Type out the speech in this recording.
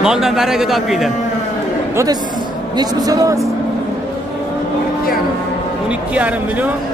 Moldan baraka topinglar. Doda, nechi pul so'rayapsiz? 12,5 million.